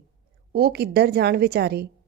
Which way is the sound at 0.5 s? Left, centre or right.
Right.